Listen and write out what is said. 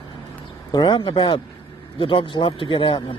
They're out and about. The dogs love to get out and